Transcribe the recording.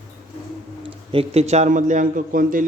1 ते 4 मधले अंक कोणते?